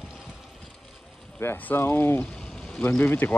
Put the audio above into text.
Versão 2024.